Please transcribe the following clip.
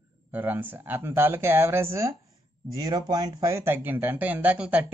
Runs. అతని తాలూకా average 0.5 తగ్గింది. అంటే ఇందాక 30.